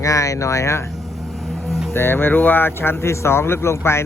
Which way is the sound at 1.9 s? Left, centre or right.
Left.